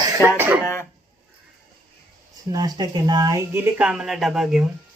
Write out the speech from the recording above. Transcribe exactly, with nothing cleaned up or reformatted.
चहा केला, नाश्ता केला. आई गेली कामाला डबा घेऊन.